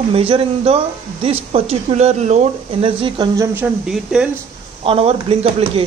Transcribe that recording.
Measuring this particular load energy consumption details on our Blynk application.